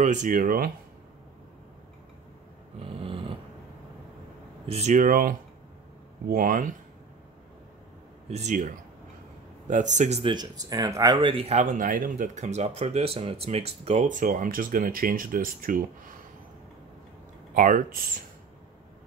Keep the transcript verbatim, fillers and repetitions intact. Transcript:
Zero, uh, zero, one, zero. That's six digits. And I already have an item that comes up for this, and it's mixed gold. So I'm just gonna change this to arts.